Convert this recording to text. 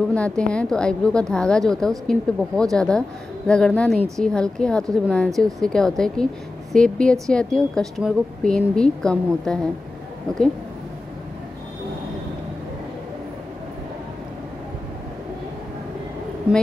बनाते हैं तो आईब्रो का धागा जो होता है वो स्किन पे बहुत ज़्यादा रगड़ना नहीं चाहिए, हल्के हाथों से बनाना चाहिए। उससे क्या होता है कि शेप भी अच्छी आती है और कस्टमर को पेन भी कम होता है। ओके, मैं।